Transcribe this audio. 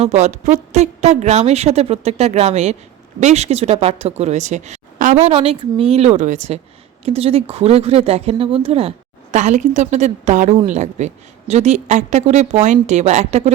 জনপদ, প্রত্যেকটা গ্রামের সাথে প্রত্যেকটা গ্রামের বেশ কিছুটা পার্থক্য রয়েছে, আবার অনেক মিলও রয়েছে। কিন্তু যদি ঘুরে ঘুরে দেখেন না বন্ধুরা, তাহলে কিন্তু আপনাদের দারুণ লাগবে। যদি একটা করে পয়েন্টে বা একটা করে